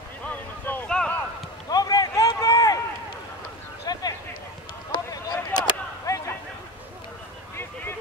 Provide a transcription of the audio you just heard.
Dobre, dobre! Šepe! Dobre, dobre! Leđa!